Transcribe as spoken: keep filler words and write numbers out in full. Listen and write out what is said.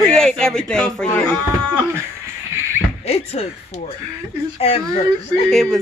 Create everything for you. It took forever. It was.